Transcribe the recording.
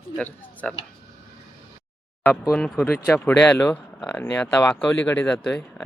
तर चला, आपण फुरुसच्या पुढे आलो आणि आता वाकवलीकडे जातोय.